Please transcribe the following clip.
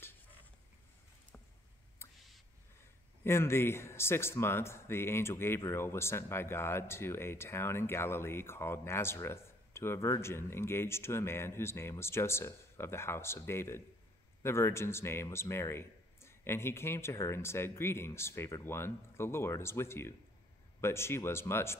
In the sixth month, the angel Gabriel was sent by God to a town in Galilee called Nazareth, to a virgin engaged to a man whose name was Joseph, of the house of David. The virgin's name was Mary. And he came to her and said, "Greetings, favored one, the Lord is with you." But she was much